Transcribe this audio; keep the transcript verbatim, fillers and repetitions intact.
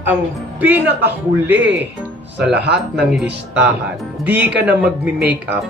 Ang pinakahuli sa lahat ng listahan, di ka na magmi-makeup.